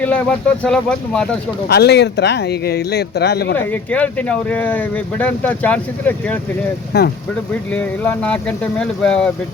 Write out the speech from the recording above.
ಇಲ್ಲ, ಮತ್ತೊಂದು ಸಲ ಬಂದು ಮಾತಾಡ್ಸ್ಕೊಂಡು ಹೋಗ್ತೀನಿ. ಅಲ್ಲೇ ಇರ್ತಾರಾ ಈಗ? ಇಲ್ಲೇ ಇರ್ತಾರಾ ಅಲ್ಲಿ? ಇಲ್ಲ, ಈಗ ಕೇಳ್ತೀನಿ ಅವ್ರು ಬಿಡಂತ ಚಾನ್ಸ್ ಇದ್ರೆ ಕೇಳ್ತೀನಿ. ಬಿಡ್ಲಿ, ಇಲ್ಲ 4 ಗಂಟೆ ಮೇಲೆ ಬಿಟ್ಟು.